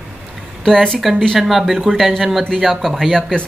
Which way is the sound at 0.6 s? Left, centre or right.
Centre.